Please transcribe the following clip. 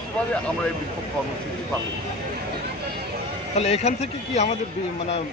আমরা এই বিক্ষোভ কর্মসূচি পালন করি। তাহলে এখান থেকে কি আমাদের মানে।